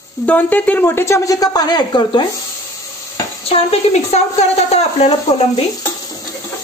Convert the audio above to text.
2 ते 3 मोठे चमचे इतका पाणी ॲड करतोय. छानपैकी मिक्स आउट करत आता आपल्याला कोलंबी.